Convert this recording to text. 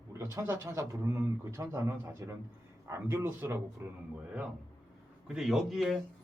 우리가 천사 천사 부르는 그 천사는 사실은 앙겔로스라고 부르는 거예요. 근데 여기에